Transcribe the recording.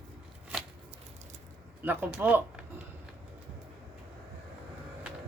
Naku po.